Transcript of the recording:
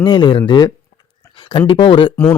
சென்னையிலேருந்து கண்டிப்பாக ஒரு 3